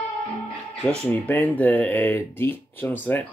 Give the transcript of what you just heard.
So that's when you bend the D, something like that.